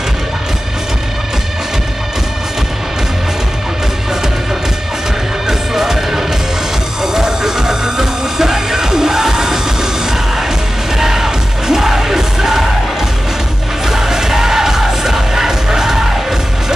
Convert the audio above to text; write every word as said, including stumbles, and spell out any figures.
What you say?